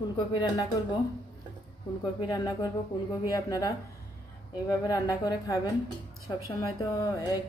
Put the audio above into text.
ফুলকপি রান্না করব, ফুলকপি রান্না করব। ফুলকপি আপনারা এইভাবে রান্না করে খাবেন। সবসময় তো এক।